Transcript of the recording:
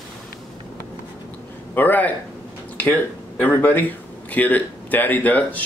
All right, kit, everybody, kit at Daddy Dutch.